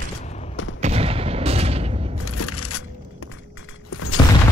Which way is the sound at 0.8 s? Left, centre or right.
Centre.